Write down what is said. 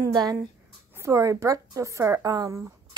And then for